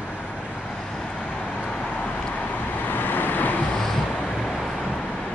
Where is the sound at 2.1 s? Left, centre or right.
Left.